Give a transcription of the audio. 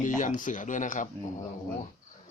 มียันเสือด้วยนะครับโอ้โห